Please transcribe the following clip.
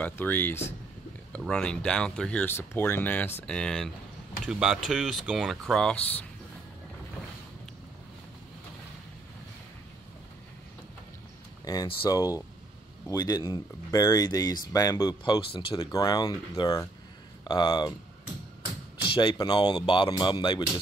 By threes running down through here supporting this, and 2x2s going across. And so we didn't bury these bamboo posts into the ground. They're shaping all on the bottom of them. They would just